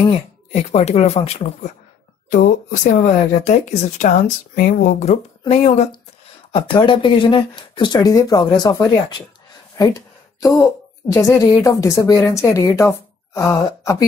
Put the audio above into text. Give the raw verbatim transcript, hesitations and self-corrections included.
नहीं है एक particular functional group का, तो उससे हमें पता लग जाता है कि सब्सटेंस में वो ग्रुप नहीं होगा। अब थर्ड एप्लीकेशन है to study the progress of a reaction, right. तो जैसे rate of disappearance या रेट ऑफ।